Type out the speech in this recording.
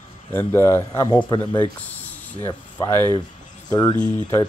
And I'm hoping it makes 530 type.